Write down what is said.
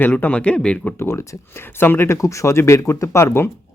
ভ্যালুটা আমাকে বের করতে বলেছে। সো আমরা এটা খুব সহজে বের করতে পারবো।